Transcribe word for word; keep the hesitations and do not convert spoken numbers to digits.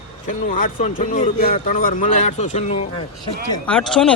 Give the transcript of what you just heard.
છન્નું, આઠસો ને છન્નું રૂપિયા ત્રણ વાર મળે, આઠસો છન્નું. આઠસો ને.